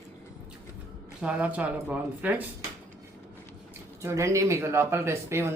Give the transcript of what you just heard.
చాలా చాలా బాగుంది ఫ్రెండ్స్. చూడండి, మీకు లోపల రెసిపీ ఉంది.